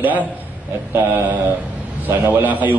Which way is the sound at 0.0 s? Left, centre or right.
Centre.